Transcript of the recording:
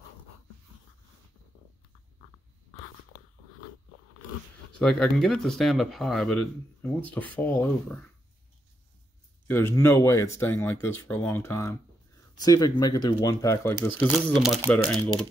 So I can get it to stand up high, but it wants to fall over. Yeah, there's no way it's staying like this for a long time. Let's see if I can make it through one pack like this, because this is a much better angle to